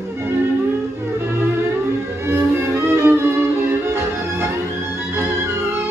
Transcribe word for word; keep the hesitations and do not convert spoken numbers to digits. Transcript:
(no speech)